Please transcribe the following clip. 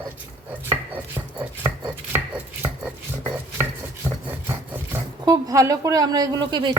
খুব ভালো করে আমরা এগুলোকে।